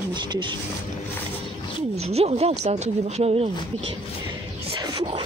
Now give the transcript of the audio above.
Je vous jure, regarde, c'est un truc de marshmallow, mec. Ça fout quoi?